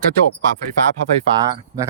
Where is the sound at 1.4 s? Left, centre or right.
Centre.